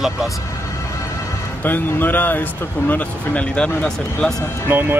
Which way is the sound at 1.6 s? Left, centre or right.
Left.